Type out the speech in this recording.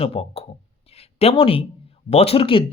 পক্ষ। তেমনি বছরকে।